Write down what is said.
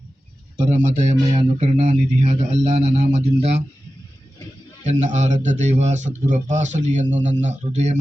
ಪರಮದಯಮಯ ಅನುಕರುಣಾ ನಿಧಿಯಾದ ಅಲ್ಲಾನ ನಾಮದಿಂದ ಎನ್ನ ಆರಾಧ್ಯ ದೈವ ಸದ್ಗುರು ಅಬ್ಬಾಸಲಿಯನ್ನು ನನ್ನ ಹೃದಯ.